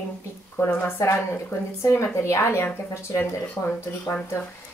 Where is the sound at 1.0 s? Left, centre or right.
Left.